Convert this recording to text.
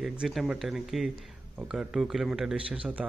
Exit number 10కి ఒక 2 kilometre distance.